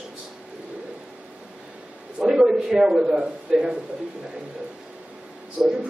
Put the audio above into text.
It's only going to care whether they have a particular angle. So you